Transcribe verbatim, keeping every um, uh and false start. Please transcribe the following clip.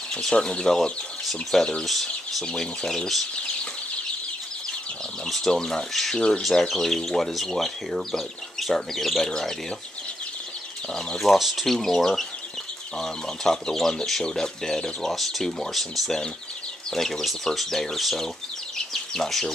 I'm starting to develop some feathers, some wing feathers. Um, I'm still not sure exactly what is what here, but I'm starting to get a better idea. Um, I've lost two more um, on top of the one that showed up dead. I've lost two more since then. I think it was the first day or so. Not sure.